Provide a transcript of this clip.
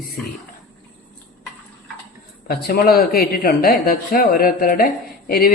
പച്ചമുളകൊക്കെ ഇട്ടിട്ടുണ്ട്. ഇതൊക്കെ ഓരോരുത്തരുടെ എരിവ്.